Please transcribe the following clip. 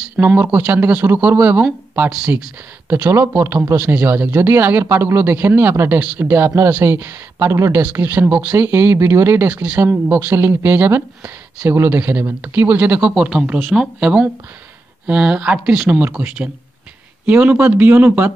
নম্বর question থেকে শুরু করব এবং পার্ট 6। তো চলো প্রথম প্রশ্নে যাওয়া যাক। যদি এর আগের পার্টগুলো দেখেননি আপনারা সেই পার্টগুলো ডেসক্রিপশন বক্সে, এই ভিডিওরই ডেসক্রিপশন বক্সে লিঙ্ক পেয়ে যাবেন, সেগুলো দেখে নেবেন। তো কী বলছে দেখো, প্রথম প্রশ্ন এবং 38 নম্বর কোশ্চেন, এ অনুপাত বি অনুপাত।